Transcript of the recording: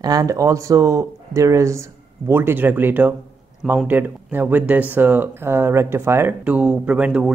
And also there is voltage regulator mounted with this rectifier to prevent the